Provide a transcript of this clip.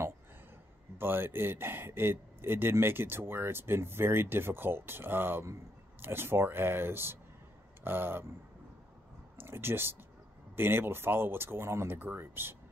But it did make it to where it's been very difficult as far as just being able to follow what's going on in the groups.